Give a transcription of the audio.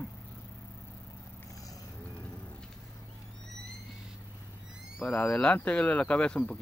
Para adelante, la cabeza un poquito.